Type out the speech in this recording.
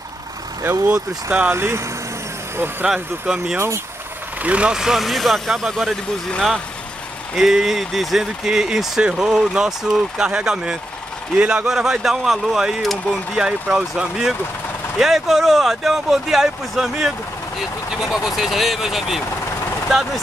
É, o outro está ali por trás do caminhão. E o nosso amigo acaba agora de buzinar e dizendo que encerrou o nosso carregamento. E ele agora vai dar um alô aí, um bom dia aí para os amigos. E aí, coroa, dê um bom dia aí para os amigos. Bom dia, tudo de bom para vocês aí, meus amigos. Tá nos